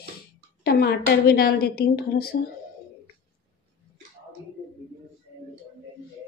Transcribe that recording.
टमाटर भी डाल देती हूँ थोड़ा सा।